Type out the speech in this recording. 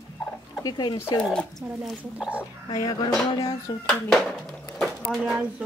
Fica aí no seu ninho. Bora olhar as outras. Aí agora eu vou olhar as outras ali. Olhar as